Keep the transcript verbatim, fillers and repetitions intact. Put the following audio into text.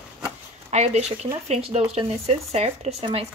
Aí eu deixo aqui na frente da outra necessaire pra ser mais